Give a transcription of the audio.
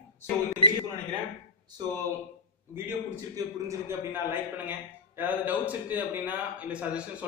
So இந்த video நினைக்கிறேன். So video பிடிச்சிருக்கு, புரிஞ்சிருக்கு அப்படின்னா லைக் பண்ணுங்க. ஏதாவது டவுட்ஸ் இருக்கு அப்படின்னா இல்லை சஜஷன்.